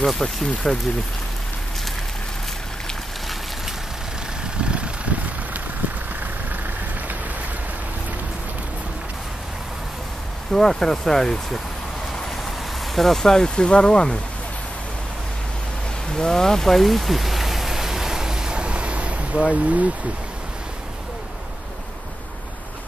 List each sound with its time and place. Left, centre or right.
0.0 s speech: centre
4.6 s vehicle: right
10.5 s speech: centre
12.9 s speech: centre; by 14.2 s left
16.1 s rain: centre; by 19.9 s right